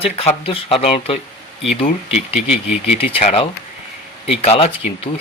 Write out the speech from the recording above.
খাদ্য সাধারণত ইঁদুর, টিকটিকি, গিরগিটি ছাড়াও এই কালাচ কিন্তু